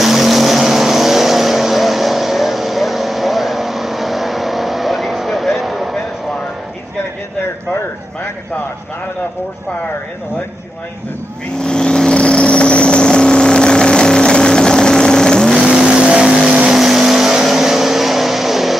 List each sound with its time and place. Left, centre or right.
0.0 s vehicle: centre
11.6 s vehicle: centre
16.0 s vehicle: centre
16.7 s vehicle: centre